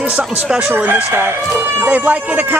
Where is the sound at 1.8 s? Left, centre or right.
Right.